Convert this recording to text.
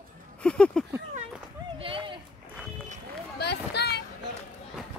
बस काय?